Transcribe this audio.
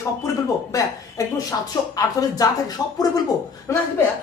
সব পড়ে ফেলবো ভাইয়া, একদম 700-800 যা থাকে সব পড়ে ফেলবো না ভাইয়া।